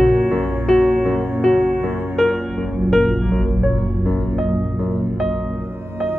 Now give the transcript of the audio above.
(no speech)